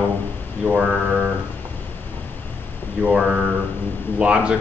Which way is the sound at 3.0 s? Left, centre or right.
Centre.